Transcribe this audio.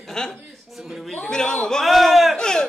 Ajá. Mira, vamos, vamos. ¡Eh!